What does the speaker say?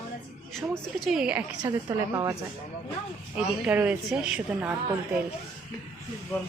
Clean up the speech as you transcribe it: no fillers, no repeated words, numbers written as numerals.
সমস্ত কিছু এক ছাদের তলায় পাওয়া যায়। এদিকটা রয়েছে শুধু নারকোল তেল।